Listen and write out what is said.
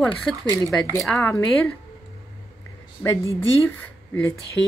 أول خطوة اللي بدي أعمل، بدي أضيف الطحين.